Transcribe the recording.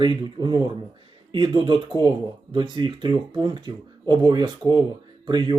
Прийдуть у норму. І додатково до цих трьох пунктів обов'язково прийом.